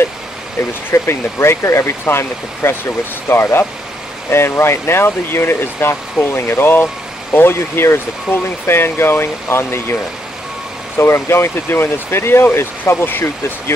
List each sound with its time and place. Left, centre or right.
0.9 s speech: left
11.0 s speech: left